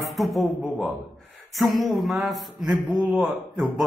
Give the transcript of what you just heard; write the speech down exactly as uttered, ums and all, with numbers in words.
Тупо вбивали. Чому в нас не було в